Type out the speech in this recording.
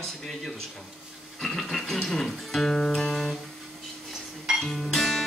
Себе и дедушка.